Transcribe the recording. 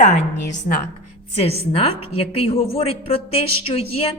Останній знак – це знак, який говорить про те, що є.